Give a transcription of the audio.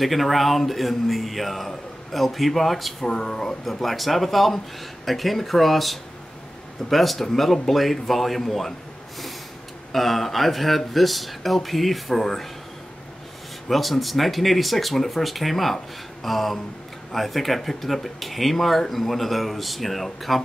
Digging around in the LP box for the Black Sabbath album, I came across the Best of Metal Blade Volume 1. I've had this LP for, well, since 1986 when it first came out. I think I picked it up at Kmart in one of those, you know,